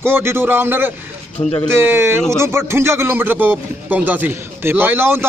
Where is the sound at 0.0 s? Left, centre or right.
Right.